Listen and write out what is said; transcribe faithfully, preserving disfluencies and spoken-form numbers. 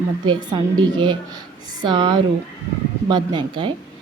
ಮತ್ತು ಸಂಡಿಗೆ, ಸಾರು, ಬದನೆಕಾಯಿ.